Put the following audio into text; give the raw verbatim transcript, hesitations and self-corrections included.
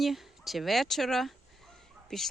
Чи вечора. Пішла.